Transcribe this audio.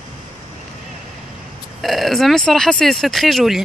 زعما الصراحة c'est très joli.